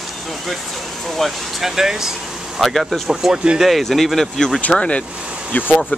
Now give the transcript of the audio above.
So good for what, 10 days? I got this for 14 days, and even if you return it, you forfeit.